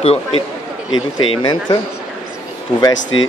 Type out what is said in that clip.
Edutainment, tu vesti.